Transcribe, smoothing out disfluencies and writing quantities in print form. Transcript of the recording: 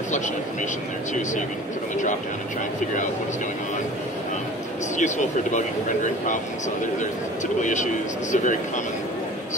Reflection information there too, so you can click on the drop down and try and figure out what is going on. This is useful for debugging rendering problems. So there's typically issues. This is a very common